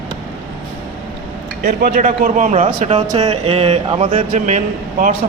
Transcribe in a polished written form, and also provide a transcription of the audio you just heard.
এরপর যেটা করব আমরা সেটা হচ্ছে আমাদের যে মেন পাওয়ার।